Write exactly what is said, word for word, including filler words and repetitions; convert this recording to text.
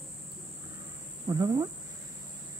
Another one.